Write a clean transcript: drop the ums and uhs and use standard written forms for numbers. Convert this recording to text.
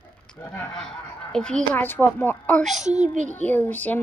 If you guys want more RC videos and